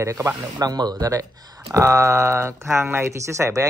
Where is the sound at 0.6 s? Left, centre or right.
Right.